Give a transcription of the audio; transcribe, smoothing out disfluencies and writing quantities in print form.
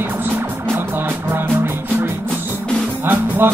And thy granary treats, and pluck.